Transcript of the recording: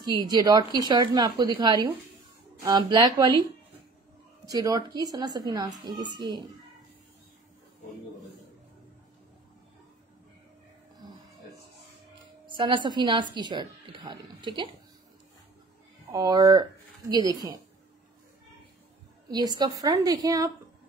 की J dot की shirt मैं आपको दिखा रही हूँ, ब्लैक वाली जे डॉट की, सना सफीनाज की, किसकी? सना सफीनाज की शर्ट दिखा रही हूँ, ठीक है। और ये देखें, ये इसका फ्रंट देखें आप।